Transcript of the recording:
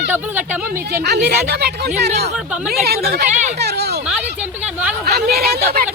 డబ్బులు కట్టాము, మీ జంపింగ్ మీరు ఎందుకు పెట్టుకుంటారు? మీరు కూడా బొమ్మలు మీరు ఎందుకు పెట్టుకుని ఉంటే పెట్టుకుంటారు? మాది జంపింగ్. మీరు ఎందుకు?